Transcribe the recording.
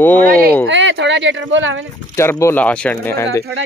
تھوڑا جیہا ٹربو لاویں نا۔ ٹربو لا چھڈنے آں ایہدے۔